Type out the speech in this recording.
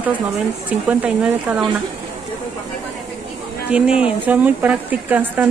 259 cada una. Son muy prácticas, están